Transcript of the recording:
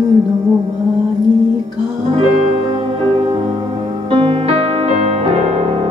の間にか。